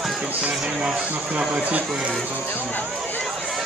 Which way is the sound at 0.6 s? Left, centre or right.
Centre.